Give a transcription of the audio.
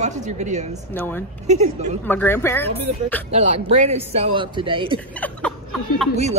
Watches your videos? No one. My grandparents. They're like, Brand is so up to date. We